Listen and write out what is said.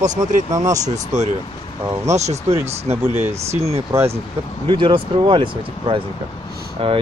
Посмотреть на нашу историю. В нашей истории действительно были сильные праздники. Люди раскрывались в этих праздниках.